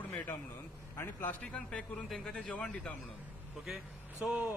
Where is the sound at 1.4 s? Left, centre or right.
Left.